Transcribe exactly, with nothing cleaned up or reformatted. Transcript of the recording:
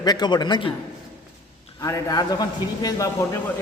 Back কভারটা নাকি? আর এটা আর যখন থ্রি ফেজ বা ফোর।